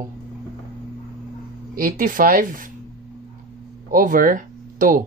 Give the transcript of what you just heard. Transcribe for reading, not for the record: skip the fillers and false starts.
85 over 2.